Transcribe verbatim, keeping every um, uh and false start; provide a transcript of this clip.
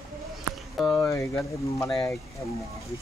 মানে।